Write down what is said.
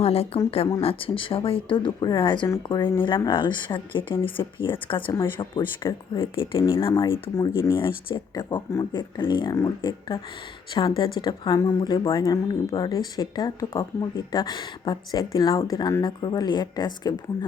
আলাইকুম, কেমন আছেন সবাই? তো দুপুরের আয়োজন করে নিলাম। লাল শাক কেটে নিচে, পেঁয়াজ কাঁচামরিচ সব পরিষ্কার করে কেটে নিলাম। আর এই তো মুরগি নিয়ে আসছে, একটা কক মুরগি, একটা লেয়ার মুরগি, একটা সাদা যেটা ফার্মা মুরগি, ব্রয়লার মুরগি বলে সেটা। তো কক মুরগিটা ভাবছি একদিন লাউ দিয়ে রান্না করবো, লেয়ারটা আজকে ভুনা।